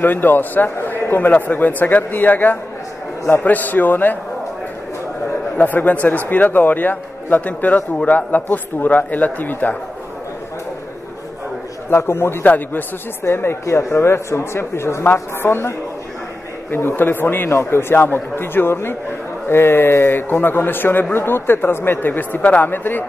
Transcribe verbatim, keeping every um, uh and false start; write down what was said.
Lo indossa, come la frequenza cardiaca, la pressione, la frequenza respiratoria, la temperatura, la postura e l'attività. La comodità di questo sistema è che attraverso un semplice smartphone, quindi un telefonino che usiamo tutti i giorni, eh, con una connessione Bluetooth trasmette questi parametri.